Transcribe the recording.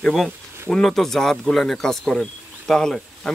এবং উন্নত জাতগুলো নিয়ে কাজ করেন, তাহলে আমি।